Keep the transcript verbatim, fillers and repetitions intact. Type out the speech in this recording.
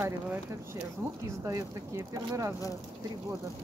Это вообще звуки издает такие. Первый раз за три года.